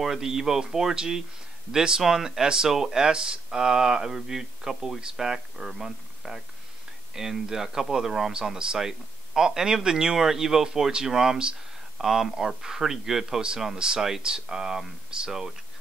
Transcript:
The Evo 4G. This one, SOS, I reviewed a couple weeks back or a month back, and a couple other ROMs on the site. Any of the newer Evo 4G ROMs are pretty good posted on the site. So.